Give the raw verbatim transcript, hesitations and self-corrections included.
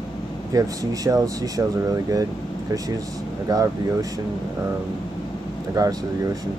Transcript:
If you have seashells, seashells are really good because she's a god of the ocean, um, a goddess of the ocean.